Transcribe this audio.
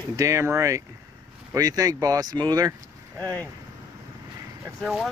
Damn right. What do you think, Boss Smoother? Hey, if there was